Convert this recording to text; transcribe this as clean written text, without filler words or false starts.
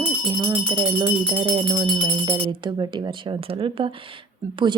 ಏನೋ ಒಂಥರ ಎಲ್ಲೋ ಇದ್ದಾರೆ ಅನ್ನೋ ಒಂದು ಮೈಂಡಲ್ಲಿತ್ತು. ಬಟ್ ಈ ವರ್ಷ ಒಂದು ಸ್ವಲ್ಪ ಪೂಜೆ.